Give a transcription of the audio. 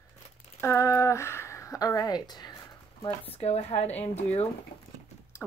All right, let's go ahead and do a